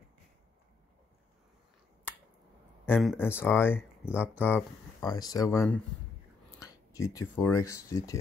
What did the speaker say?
MSI laptop i7 GT4X.